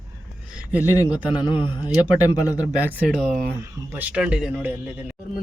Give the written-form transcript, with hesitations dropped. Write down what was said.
ಎಲ್ಲಿದ್ದೀನಿ ಗೊತ್ತಾ ನಾನು? ಅಯ್ಯಪ್ಪ ಟೆಂಪಲ್ ಹತ್ರ back side bus stand ಇದೆ ನೋಡಿ, ಅಲ್ಲಿದ್ದೀನಿ. ಗೌರ್ಮೆಂಟ್.